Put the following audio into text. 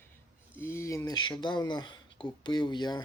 І нещодавно купив я.